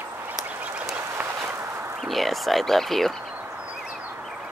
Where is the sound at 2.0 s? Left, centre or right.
Centre.